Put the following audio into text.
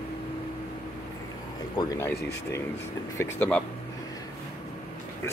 I organize these things and fix them up.